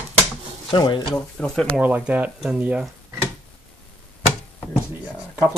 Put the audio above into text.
So anyway, it'll fit more like that than the here's the coupler.